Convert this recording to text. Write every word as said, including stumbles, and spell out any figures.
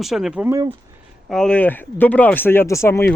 Ще не помив, але добрався я до самої.